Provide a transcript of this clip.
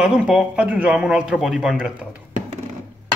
Un po', aggiungiamo un altro po' di pan grattato.